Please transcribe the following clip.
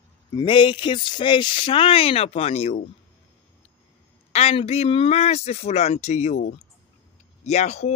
Make his face shine upon you and be merciful unto you. Yahuwah.